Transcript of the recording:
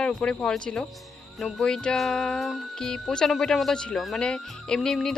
উপরে ফল ছিল, 90টা কি 95টার মতো ছিল, মানে এমনি এমনি।